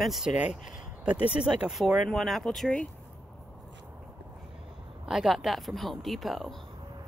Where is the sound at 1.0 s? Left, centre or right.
Centre.